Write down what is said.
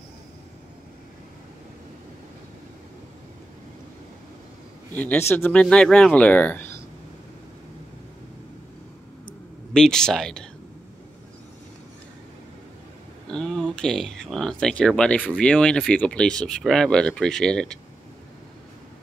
And this is the Midnight Rambler. Beachside. Okay, well, thank you everybody for viewing. If you could please subscribe, I'd appreciate it.